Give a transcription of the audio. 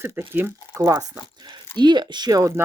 Таки класна. І ще одна.